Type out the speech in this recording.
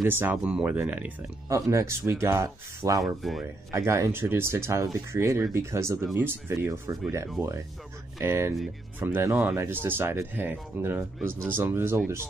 This album more than anything. Up next, we got Flower Boy. I got introduced to Tyler the Creator because of the music video for Who Dat Boy. And from then on, I just decided, hey, I'm gonna listen to some of his older stuff.